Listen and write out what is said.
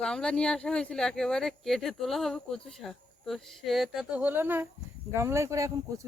গামলা নিয়ে আসা হয়েছিল, একেবারে কেটে তোলা হবে কচু শাক, তো সেটা তো হলো না, গামলায় করে এখন কচু।